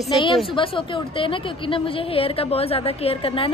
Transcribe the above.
नहीं, हम सुबह सो के उठते हैं ना, क्योंकि ना मुझे हेयर का बहुत ज्यादा केयर करना है ना।